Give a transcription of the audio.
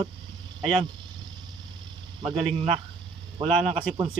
Ayan. Magaling na. Wala nang kasi.